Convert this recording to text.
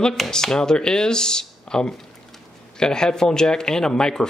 Look nice. Now there is, it's got a headphone jack and a microphone.